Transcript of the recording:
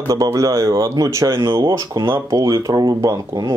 Добавляю одну чайную ложку на пол-литровую банку. Ну,